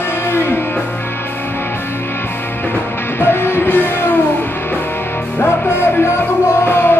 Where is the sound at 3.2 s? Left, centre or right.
Left.